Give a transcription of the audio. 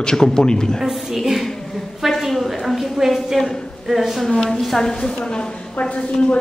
Componibile. Sì, infatti anche queste sono di solito sono quattro simboli.